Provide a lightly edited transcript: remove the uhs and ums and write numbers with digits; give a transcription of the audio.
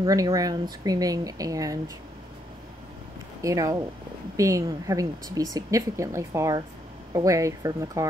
Running around screaming and, you know, having to be significantly far away from the car.